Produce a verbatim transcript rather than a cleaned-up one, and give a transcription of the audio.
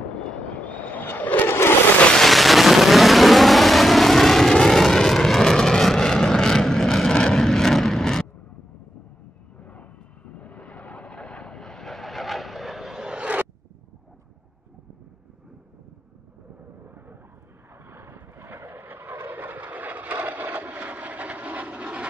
(no speech)